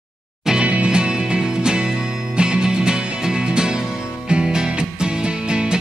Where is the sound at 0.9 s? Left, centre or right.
Right.